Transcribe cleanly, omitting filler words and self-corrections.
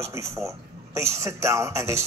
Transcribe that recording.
Before. They sit down and they